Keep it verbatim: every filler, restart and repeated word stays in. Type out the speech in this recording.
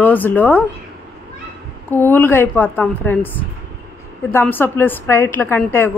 రోజులో కూల్గా అయిపోతాం ఫ్రెండ్స్. ఈ థమ్సప్లు స్ప్రైట్ల కంటే.